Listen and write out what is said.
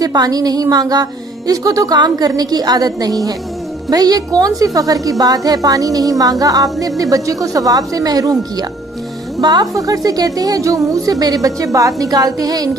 पानी नहीं मांगा, इसको तो काम करने की आदत नहीं है। भाई ये कौन सी फख्र की बात है, पानी नहीं मांगा, आपने अपने बच्चे को सवाब से महरूम किया। बाप फख्र से कहते हैं जो मुंह से मेरे बच्चे बात निकालते हैं इनके।